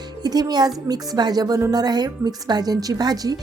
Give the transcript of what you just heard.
इथे मी आज मिक्स भाज्या बनवणार आहे, मिक्स भाज्यांची भाजी.